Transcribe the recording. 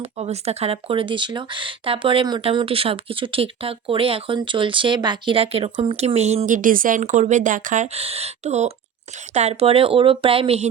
অবস্থা খারাপ করে দিয়েছিলো। তারপরে মোটামুটি সব কিছু ঠিকঠাক করে এখন চলছে বাকিরা কীরকম কী মেহেন্দি ডিজাইন করবে দেখার। তো তারপরে ওরও প্রায় মেহেন্দি।